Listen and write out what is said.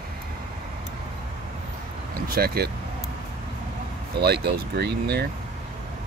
And check it. The light goes green there.